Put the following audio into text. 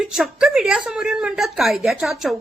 चक्क मीडियासमोर येऊन म्हणतात कायद्याच्या.